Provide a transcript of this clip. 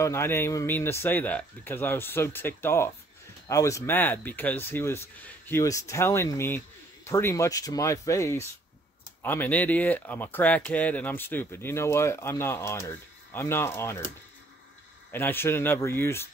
And I didn't even mean to say that because I was so ticked off. I was mad because he was telling me pretty much to my face, I'm an idiot, I'm a crackhead, and I'm stupid. You know what? I'm not honored. I'm not honored. And I should have never used